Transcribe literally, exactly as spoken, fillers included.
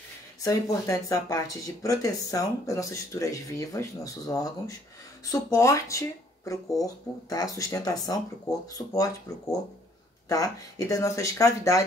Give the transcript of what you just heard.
São importantes a parte de proteção das nossas estruturas vivas, nossos órgãos, suporte para o corpo, tá? Sustentação para o corpo, suporte para o corpo, tá? E das nossas cavidades.